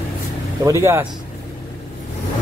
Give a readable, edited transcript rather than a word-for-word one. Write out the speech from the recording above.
Coba digas.